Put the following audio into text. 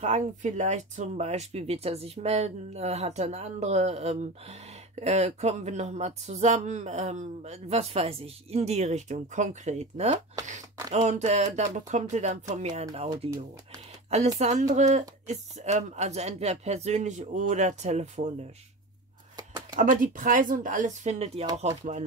Fragen vielleicht zum Beispiel, wird er sich melden, hat er eine andere, kommen wir nochmal zusammen, was weiß ich, in die Richtung, konkret, ne? Und da bekommt ihr dann von mir ein Audio. Alles andere ist also entweder persönlich oder telefonisch. Aber die Preise und alles findet ihr auch auf meiner